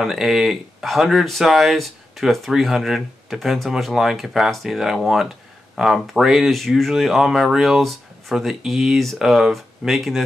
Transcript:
A 100 size to a 300, depends how much line capacity that I want. Braid is usually on my reels for the ease of making.